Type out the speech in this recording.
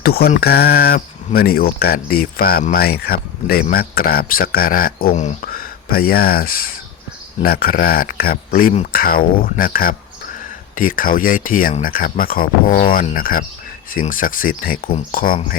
ทุกคนครับเมื่อนี้โอกาสดีฟ้าใหม่ครับ ได้มากราบสักการะองค์พญา นาคราชครับริมเขานะครับ ที่เขายายเที่ยงนะครับ มาขอพรนะครับ สิ่งศักดิ์สิทธิ์ให้คุ้มครองให้